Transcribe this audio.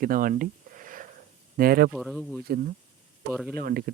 വണ്ടി നേരെ പുറകെ പോയി ചെന്ന് പുറകിലെ വണ്ടിക്ക്.